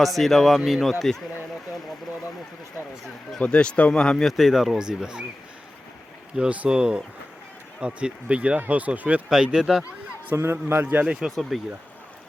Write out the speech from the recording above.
Sîlewa mînotî. Xwedê ji te û me hemiya tê de rozî be. Yoso atî bigire hoso şwêt qeydê de so min melgelê hoso bigire.